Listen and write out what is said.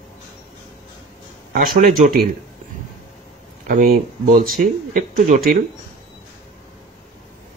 আসলে জটিল, আমি বলছি একটু জটিল।